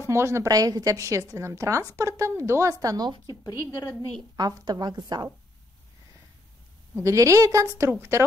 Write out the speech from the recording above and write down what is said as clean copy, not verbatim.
Можно проехать общественным транспортом до остановки «Пригородный автовокзал». В галерее конструкторов.